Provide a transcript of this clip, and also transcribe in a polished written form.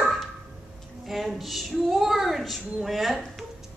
And George went.